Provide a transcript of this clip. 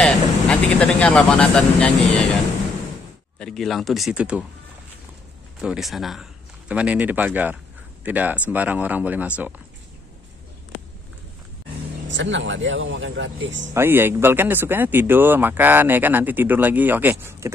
Nanti kita dengar lah Bang Nathan nyanyi ya kan. Tadi Gilang tuh di situ tuh. Tuh di sana. Cuman ini di pagar. Tidak sembarang orang boleh masuk. Senang lah dia abang makan gratis. Oh iya, Iqbal kan dia sukanya tidur, makan ya kan, nanti tidur lagi. Oke, kita.